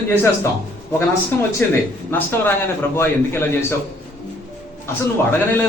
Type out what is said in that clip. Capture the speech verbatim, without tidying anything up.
చేసేస్తాం. ఒక నష్టం వచ్చింది, నష్టం రాగానే ప్రభువా ఎందుకు ఇలా చేసావు, అసలు నువ్వు అడగనే లేదు.